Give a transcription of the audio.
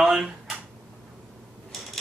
Allen.